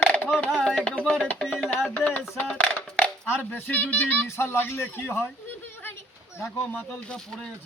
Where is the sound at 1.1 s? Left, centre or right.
Centre.